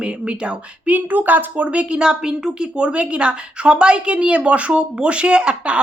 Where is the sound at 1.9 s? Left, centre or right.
Centre.